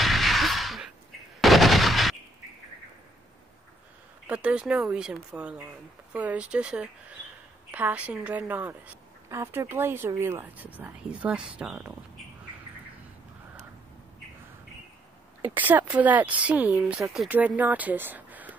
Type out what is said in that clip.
But there's no reason for alarm, for it's just a passing Dreadnoughtus. After Blazer realizes that, he's less startled. Except for that it seems that the Dreadnoughtus